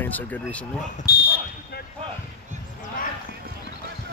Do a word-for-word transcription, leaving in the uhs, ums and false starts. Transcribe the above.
Playing so good recently.